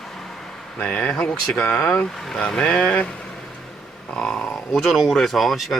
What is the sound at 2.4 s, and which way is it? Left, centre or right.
Speech, centre.